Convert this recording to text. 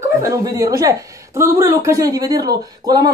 Come fai a non vederlo? Cioè, ti ho dato pure l'occasione di vederlo con la mano.